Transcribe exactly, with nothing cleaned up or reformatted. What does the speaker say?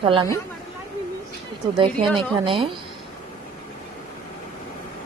সালামি। তো দেখেন এখানে।